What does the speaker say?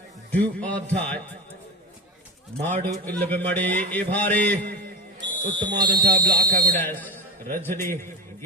Do or die, ಮಾಡು ಇಲ್ಲವೇ ಮಡಿ. ಈ ಬಾರಿ ಉತ್ತಮವಾದಂತಹ ಬ್ಲಾಕ್ ಕೂಡ ರಜನಿ.